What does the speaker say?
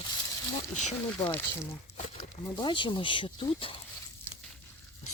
Ну, і що ми бачимо? Ми бачимо, що тут.